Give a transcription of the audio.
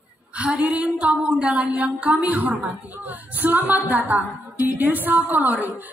Hadirin tamu undangan yang kami hormati, selamat datang di Desa Kolori.